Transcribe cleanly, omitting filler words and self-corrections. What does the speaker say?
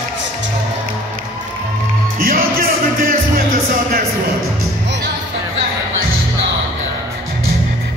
Y'all get up and dance with us on this one. Not for very much longer.